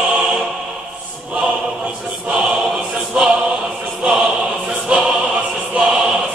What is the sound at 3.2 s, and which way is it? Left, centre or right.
Choir, right.